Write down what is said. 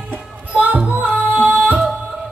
โมโห